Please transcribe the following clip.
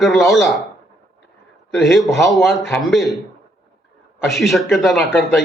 कर लावला तर हे भाव वाढ थांबेल अशी शक्यता नाकारता.